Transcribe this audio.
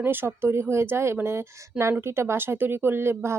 সব তৈরি হয়ে যায়। মানে নান রুটিটা বাসায় তৈরি করলে।